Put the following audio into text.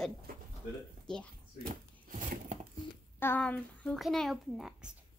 Did it? Yeah. Sweet. Who can I open next?